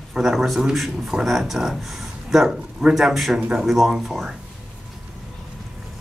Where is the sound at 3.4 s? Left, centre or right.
Centre.